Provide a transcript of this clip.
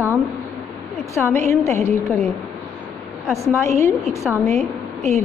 अक़साम इल्म तहरीर करें। अस्मा इल्म, अक़साम इल्म।